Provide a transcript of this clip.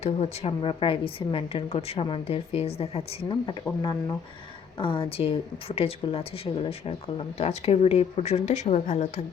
হচ্ছে আমরা privacy maintain করছি, আমাদের ফেস দেখাচ্ছি না, বাট অন্যান্য যে ফুটেজগুলো আছে সেগুলো শেয়ার করলাম। তো আজকের ভিডিও এই পর্যন্ত, সবাই ভালো থাকবেন।